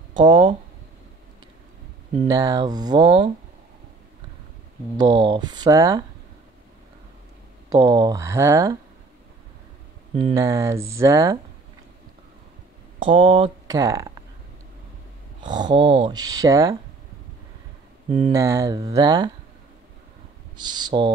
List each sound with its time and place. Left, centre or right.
0.1 s speech: centre
2.2 s speech: centre
4.9 s speech: centre
7.7 s speech: centre
10.1 s speech: centre
13.0 s speech: right
15.4 s speech: centre
18.3 s speech: centre
20.5 s speech: centre